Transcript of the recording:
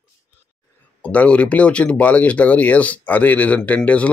దానికి రిప్లై వచ్చింది బాలకృష్ణ గారు, ఎస్ అదే రీజన్ 10 డేస్లో.